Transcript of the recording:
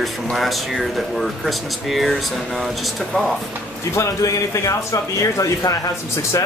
From last year that were Christmas beers and just took off. Do you plan on doing anything else throughout the years now that you've kind of had some success?